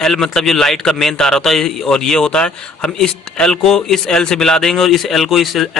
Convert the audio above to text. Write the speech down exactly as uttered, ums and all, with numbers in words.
L मतलब जो light का मेन तार होता है और ये होता है, हम इस एल को इस एल से मिला देंगे और इस एल को इस।